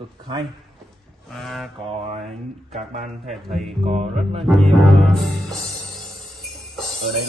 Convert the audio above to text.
Cực hay. Có các bạn thể thấy có rất là nhiều ở đây.